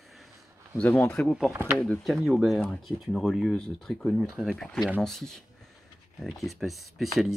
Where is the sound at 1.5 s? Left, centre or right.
Right.